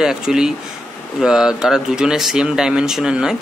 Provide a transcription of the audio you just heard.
Actually তারা দুজনে same ডাইমেনশনের নয়।